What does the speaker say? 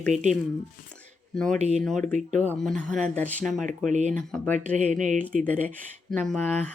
ಭೇಟಿ ನೋಡಿ, ನೋಡಿಬಿಟ್ಟು ಅಮ್ಮನವರ ದರ್ಶನ ಮಾಡ್ಕೊಳ್ಳಿ. ನಮ್ಮ ಭಟ್ರು ಏನೋ ಹೇಳ್ತಿದ್ದಾರೆ. ನಮ್ಮ.